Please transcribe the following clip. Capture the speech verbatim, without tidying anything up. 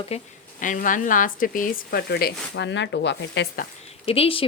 Okay, and one last piece for today. One or two పెట్టేస్తా. ఇది.